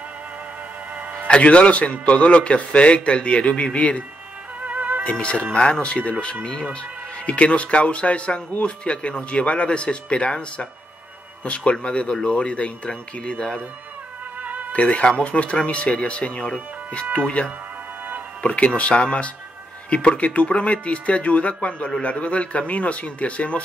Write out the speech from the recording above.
Ayúdalos en todo lo que afecta el diario vivir de mis hermanos y de los míos, y que nos causa esa angustia que nos lleva a la desesperanza, nos colma de dolor y de intranquilidad. Te dejamos nuestra miseria, Señor, es tuya, porque nos amas y porque tú prometiste ayuda cuando a lo largo del camino sintiésemos